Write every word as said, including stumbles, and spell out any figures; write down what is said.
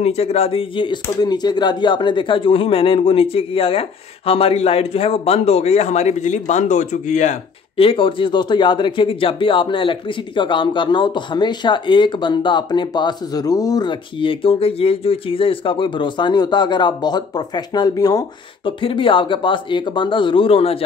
नीचे गिरा दीजिए, इसको भी नीचे गिरा दिया। आपने देखा जो ही मैंने इनको नीचे किया गया हमारी लाइट जो है वो बंद हो गई है, हमारी बिजली बंद हो चुकी है। एक और चीज़ दोस्तों याद रखिए कि जब भी आपने इलेक्ट्रिसिटी का काम करना हो तो हमेशा एक बंदा अपने पास ज़रूर रखिए, क्योंकि ये जो चीज़ है इसका कोई भरोसा नहीं होता। अगर आप बहुत प्रोफेशनल भी हों तो फिर भी आपके पास एक बंदा ज़रूर होना चाहिए।